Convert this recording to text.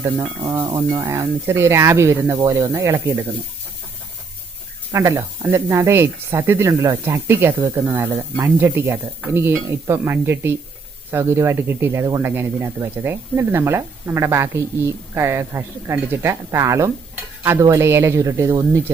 ഒന്ന് ചെറിയൊരു ആവി വരുന്ന പോലെ ഒന്ന് ഇളക്കിയെടുക്കുന്നു. കണ്ടല്ലോ. എന്നിട്ട് അതേ സത്യത്തിലുണ്ടല്ലോ ചട്ടിക്കകത്ത് വെക്കുന്നത് നല്ലത്, മൺചട്ടിക്കകത്ത്. എനിക്ക് ഇപ്പം മൺചട്ടി സൗകര്യമായിട്ട് കിട്ടിയില്ല, അതുകൊണ്ടാണ് ഞാൻ ഇതിനകത്ത് വെച്ചത്. എന്നിട്ട് നമ്മൾ നമ്മുടെ ബാക്കി ഈ കണ്ടിച്ചിട്ട താളും അതുപോലെ ഇല ചുരുട്ടിയത് ഒന്നിച്ച്.